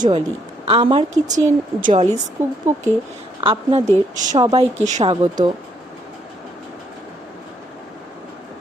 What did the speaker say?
জলি, আমার কিচেন জলিস কুকবুকে আপনাদের সবাইকে স্বাগত।